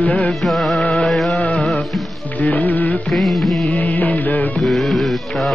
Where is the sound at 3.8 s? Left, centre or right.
Left.